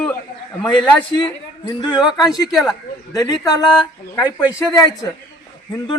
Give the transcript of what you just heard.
महिलाशी, हिंदू युवकांशी केला. दलिताला काही पैसे द्यायचं, हिंदू.